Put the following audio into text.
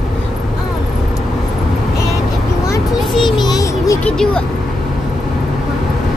And if you want to see me, we could do.